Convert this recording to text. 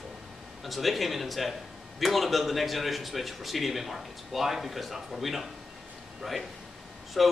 And so they came in and said, we want to build the next generation switch for CDMA markets. Why? Because that's what we know, right? So